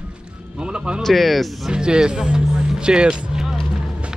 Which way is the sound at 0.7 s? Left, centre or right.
Right.